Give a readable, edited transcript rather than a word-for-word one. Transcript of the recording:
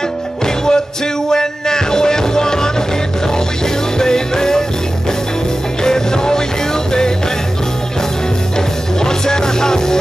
We were two and now we're one. I'm getting over you, baby. Getting over you, baby. Once had a heart.